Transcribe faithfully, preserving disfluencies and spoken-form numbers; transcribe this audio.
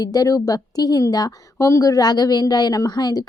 ಇದ್ದರೂ ಭಕ್ತಿಯಿಂದ ಓಂ ಗುರು ರಾಘವೇಂದ್ರಾಯ ನಮಃ ಎಂದು.